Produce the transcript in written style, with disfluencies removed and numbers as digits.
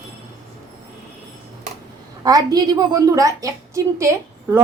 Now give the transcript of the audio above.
আর দিয়ে দিব বন্ধুরা এক চিমটে।